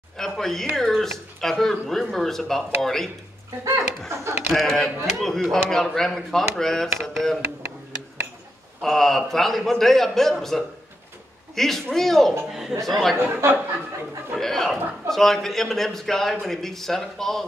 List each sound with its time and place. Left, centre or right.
0.2 s a man's voice: centre
4.1 s speech: right
4.6 s a man's voice: centre
8.8 s a man's voice: centre
14.3 s a man's voice: centre